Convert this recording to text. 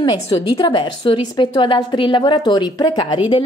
Messo di traverso rispetto ad altri lavoratori precari del